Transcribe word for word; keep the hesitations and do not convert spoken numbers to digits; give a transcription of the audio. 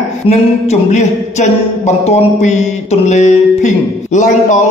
និងជម្លៀសចេញបន្ទាន់ពីទន្លេភីងឡើងដល់។